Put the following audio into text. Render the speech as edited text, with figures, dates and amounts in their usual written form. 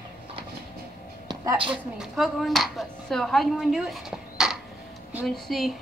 That was me pogoing, but so how do you want to do it? You want to see.